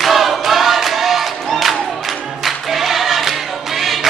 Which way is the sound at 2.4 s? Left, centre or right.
Centre.